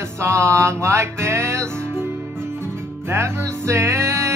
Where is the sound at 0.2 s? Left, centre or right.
Right.